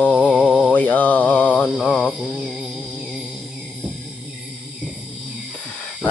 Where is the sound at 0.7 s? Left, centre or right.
Left.